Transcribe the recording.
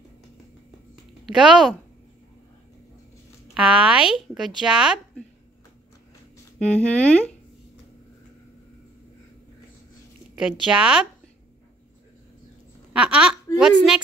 Go. I. Good job. Mm-hmm. Good job. What's next?